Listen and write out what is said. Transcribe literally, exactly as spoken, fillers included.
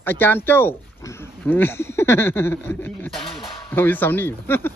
อาจารย์โจ้ ที่มีซ้ำนี่แหละ เอามีสำนี่